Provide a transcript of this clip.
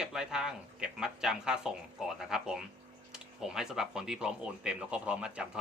ก็บปลายทางเก็บมัดจำค่าส่งก่อนนะครับผม ให้สำหรับคนที่พร้อมโอนเต็มแล้วก็พร้อมมัดจำเท่า